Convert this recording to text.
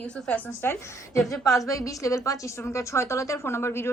Yusuf fashion style, যেটা হচ্ছে 5/20, level 5, eastern 6 তলাতে। Phone number video.